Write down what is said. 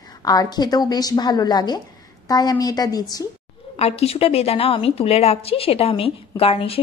আর খেতেও বেশ ভালো লাগে, তাই আমি এটা দিচ্ছি। আর কিছুটা বেদানাও আমি তুলে রাখছি, সেটা আমি গার্নিশের।